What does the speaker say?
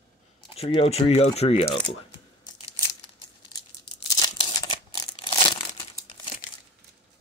Trio, trio, trio.